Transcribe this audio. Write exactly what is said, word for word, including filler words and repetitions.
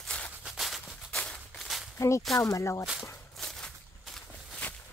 อันนี้เก้ามาหลอด